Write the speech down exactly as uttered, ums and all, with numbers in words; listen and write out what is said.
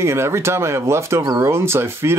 And every time I have leftover rodents, I feed